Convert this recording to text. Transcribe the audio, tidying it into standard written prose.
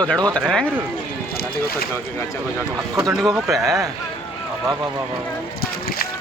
ದಡ ಹೋಗ್ತಾರೆ ಹೆಂಗ್ರಿ? ಅಕ್ಕ ದಂಡಿಗೆ ಹೋಗ್ಬೇಕ್ರೆ. ಅಬಾ ಬಾ ಬಾ ಬಾ.